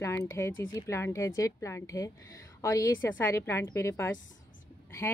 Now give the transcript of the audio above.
Plant है, जीजी plant है, जेड प्लांट है और ये सारे प्लांट मेरे पास हैं।